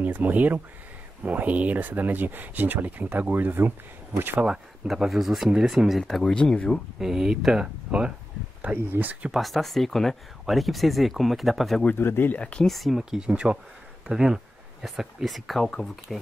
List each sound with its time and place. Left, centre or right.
0.0 s speech: right
4.5 s speech: centre
6.3 s speech: centre
7.0 s speech: centre; by 9.3 s right
9.3 s speech: centre
12.0 s speech: left
12.4 s speech: centre
12.6 s speech: centre